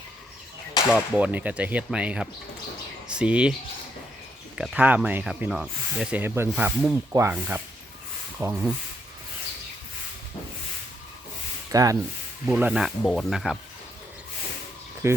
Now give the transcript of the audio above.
รอบโบสถ์นี่ก็จะเฮ็ดใหม่ครับ สี กระท่าใหม่ครับพี่น้อง เดี๋ยวสิให้เบิ่งภาพมุมกว้างครับ ของ การบูรณะโบสถ์นะครับ คือ